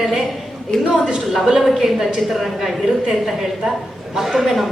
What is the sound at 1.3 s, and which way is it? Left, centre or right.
A woman's voice, centre.